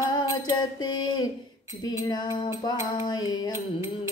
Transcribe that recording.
बाजते बीणा बाएं अंग।